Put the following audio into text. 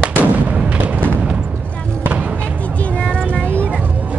También de ti llenaron a ira.